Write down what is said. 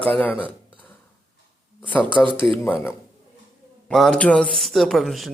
സർക്കാർ തീരുമാനം. മാർച്ച് മാസത്തെ പെൻഷൻ.